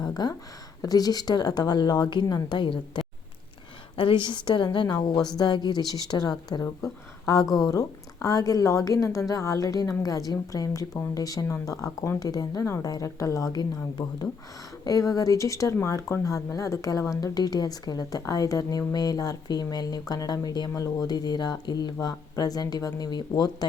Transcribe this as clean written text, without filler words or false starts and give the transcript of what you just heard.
ಆಗ ರಿಜಿಸ್ಟರ್ ಅಥವಾ ಲಾಗಿನ್ ಅಂತ ಇರುತ್ತೆ. ರಿಜಿಸ್ಟರ್ ಅಂದರೆ ನಾವು ಹೊಸದಾಗಿ ರಿಜಿಸ್ಟರ್ ಆಗ್ತಿರೋರು ಆಗೋರು. ಹಾಗೆ ಲಾಗಿನ್ ಅಂತಂದರೆ ಆಲ್ರೆಡಿ ನಮಗೆ ಅಜೀಮ್ ಪ್ರೇಮ್ಜಿ ಫೌಂಡೇಶನ್ ಒಂದು ಅಕೌಂಟ್ ಇದೆ ಅಂದರೆ ನಾವು ಡೈರೆಕ್ಟಾಗಿ ಲಾಗಿನ್ ಆಗಬಹುದು. ಇವಾಗ ರಿಜಿಸ್ಟರ್ ಮಾಡ್ಕೊಂಡು ಆದಮೇಲೆ ಅದು ಕೆಲವೊಂದು ಡೀಟೇಲ್ಸ್ ಕೇಳುತ್ತೆ. ಐದರ್ ನೀವು male R female, ನೀವು ಕನ್ನಡ ಮೀಡಿಯಮಲ್ಲಿ ಓದಿದ್ದೀರಾ ಇಲ್ವಾ, ಪ್ರೆಸೆಂಟ್ ಇವಾಗ ನೀವು ಓದ್ತಾ.